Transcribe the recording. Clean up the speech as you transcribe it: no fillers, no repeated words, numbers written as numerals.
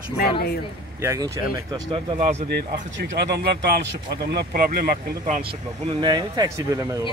Mən də yox. Yəqin ki, əməkdaşlar da razı deyil. Axı çünki adamlar danışıb, adamlar problem haqqında danışıblar. Bunun nəyini təkzib eləmək olar?